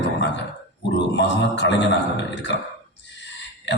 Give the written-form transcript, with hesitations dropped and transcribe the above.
ஒரு மகா கலைஞனாக இருக்கிறான்.